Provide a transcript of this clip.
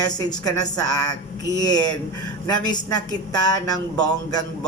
Message ka na sa akin. Namiss na kita ng bonggang.